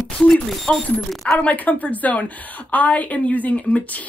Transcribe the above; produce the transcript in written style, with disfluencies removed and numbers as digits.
Completely, ultimately out of my comfort zone. I am using